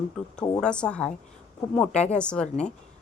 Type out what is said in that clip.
To थोडासा हाय, खूप मोठ्या गॅसवर नाही.